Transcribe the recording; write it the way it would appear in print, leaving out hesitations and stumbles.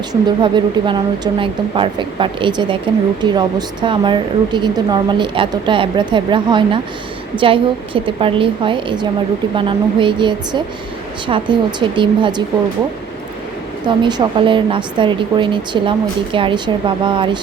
সুন্দরভাবে রুটি বানানোর জন্য একদম পারফেক্ট। বাট এই যে দেখেন রুটির অবস্থা, আমার রুটি কিন্তু নর্মালি এতটা এবড়া থেবড়া হয় না। যাই হোক, খেতে পারলেই হয়। এই যে আমার রুটি বানানো হয়ে গিয়েছে, সাথে হচ্ছে ডিম ভাজি করব। তো আমি সকালের নাস্তা রেডি করে নিচ্ছিলাম। ওইদিকে আরিশের বাবা।